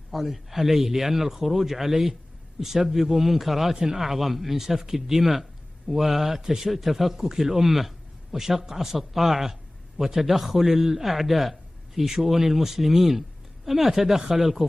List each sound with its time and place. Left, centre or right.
0.1 s speech: centre
3.7 s speech: centre
4.0 s speech: centre